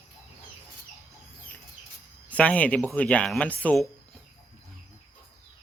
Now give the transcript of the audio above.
สาเหตุที่บ่คืออยากมันสุก